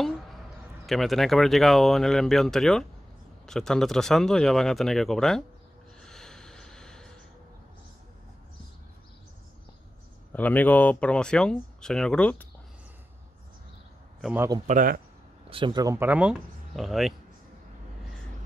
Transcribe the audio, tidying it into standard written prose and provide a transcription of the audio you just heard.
Que me tenían que haber llegado en el envío anterior. Se están retrasando, ya van a tener que cobrar. Al amigo promoción, señor Groot. Vamos a comparar, siempre comparamos. Ahí.